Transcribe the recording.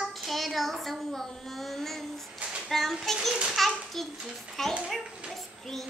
Kettles and moments, brown piggy packages, tiger with string.